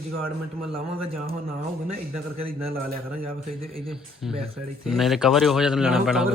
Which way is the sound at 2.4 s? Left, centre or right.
Right.